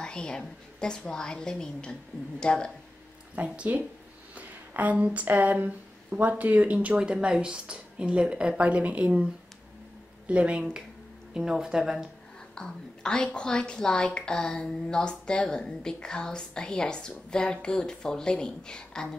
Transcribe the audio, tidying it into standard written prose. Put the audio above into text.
Here. That's why I live in Devon. Thank you. And what do you enjoy the most by living in North Devon? I quite like North Devon because here is very good for living and